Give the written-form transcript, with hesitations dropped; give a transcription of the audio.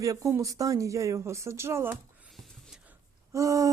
В якому стані я його саджала.